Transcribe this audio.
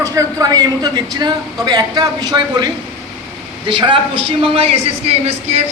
প্রশ্নের উত্তর আমি এই মুহূর্তে দিচ্ছি না, তবে একটা বিষয় বলি যে সারা পশ্চিমবাংলায় এসএসকে এমএসকে।